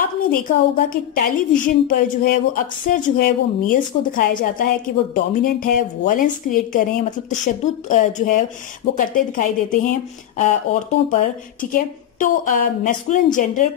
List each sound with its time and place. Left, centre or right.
0.3 s a woman's voice: left